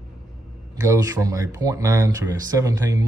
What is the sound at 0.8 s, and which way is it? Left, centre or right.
Speech, centre.